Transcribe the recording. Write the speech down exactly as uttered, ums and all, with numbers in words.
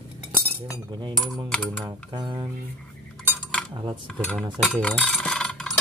Oke, membukanya ini menggunakan alat sederhana saja ya.